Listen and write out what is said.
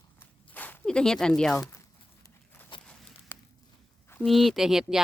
มีแต่เห็ดอันเดียว มีแต่เห็ดยา